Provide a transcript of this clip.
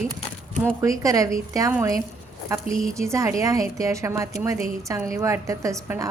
मोकळी करावी. त्यामुळे आपली ही जी झाडे आहेत ते अशा मातीमध्येही चांगली वाढतातच, पण.